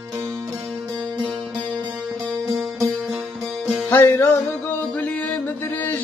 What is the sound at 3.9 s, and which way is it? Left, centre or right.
Music, left.